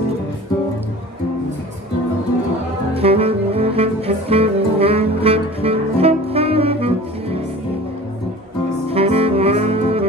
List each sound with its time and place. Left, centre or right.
2.9 s saxophone: centre
8.9 s saxophone: centre